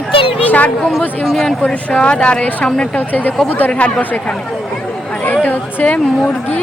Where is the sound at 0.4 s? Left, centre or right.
Left.